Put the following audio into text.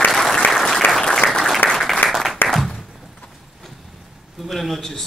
Muy buenas noches.